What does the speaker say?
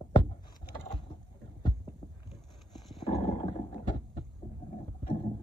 (no speech)